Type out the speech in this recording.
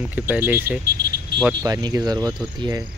के पहले इसे बहुत पानी की ज़रूरत होती है।